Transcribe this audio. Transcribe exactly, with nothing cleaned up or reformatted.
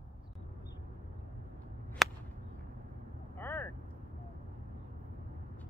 Earn.